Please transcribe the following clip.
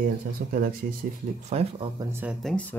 In Samsung Galaxy Z Flip 5, open settings.